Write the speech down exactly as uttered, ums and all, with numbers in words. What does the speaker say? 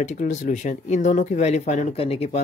Particular solution. इन दोनों की value find out करने के बाद।